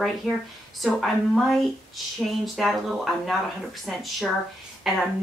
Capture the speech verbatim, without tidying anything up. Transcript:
Right here. So I might change that a little. I'm not a hundred percent sure, and I'm